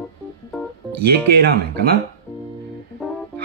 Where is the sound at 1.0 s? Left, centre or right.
Right.